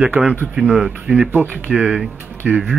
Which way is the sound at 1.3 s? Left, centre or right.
Right.